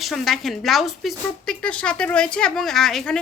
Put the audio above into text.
দেখেন, blouse piece প্রত্যেকটার সাথে রয়েছে এবং এখানে।